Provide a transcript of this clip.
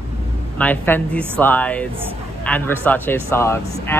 My Fendi slides and Versace socks.